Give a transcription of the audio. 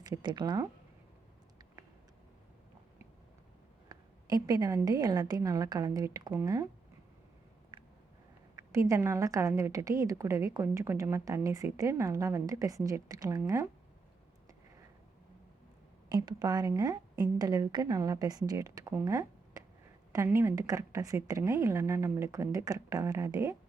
சேர்த்துக்கலாம். இப்போ இதை வந்து எல்லாத்தையும் நல்லா கலந்து விட்டுக்கோங்க. இப்போ இதை நல்லா கலந்து விட்டுட்டு இது கூடவே கொஞ்சம் கொஞ்சமாக தண்ணி சேர்த்து நல்லா வந்து பிசைஞ்சு எடுத்துக்கலாங்க. இப்போ பாருங்கள், இந்த அளவுக்கு நல்லா பிசைஞ்சு எடுத்துக்கோங்க. தண்ணி வந்து கரெக்டாக சேர்த்துருங்க, இல்லைன்னா நம்மளுக்கு வந்து கரெக்டாக வராது.